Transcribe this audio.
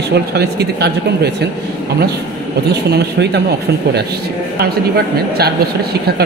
সকল সাংস্কৃতিক কার্যক্রম রয়েছেন আমরা অত্যন্ত সুনামের সহিত আমরা অংশগ্রহণ করে আসছি। ফার্মেসি ডিপার্টমেন্ট 4 বছরের শিক্ষা।